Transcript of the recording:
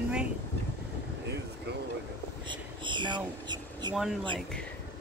Me? He's cool looking. No, one like.